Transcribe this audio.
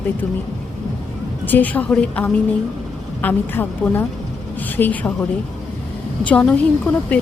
তুমি। যে শহরে আমি নেই, আমি থাকবো না সেই শহরে। জনহীন কোনো।